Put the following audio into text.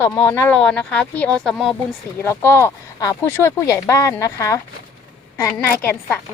มนรนะคะ พี่อสมบุญศรีแล้วก็ผู้ช่วยผู้ใหญ่บ้านนะคะ นายแก่นศักดิ์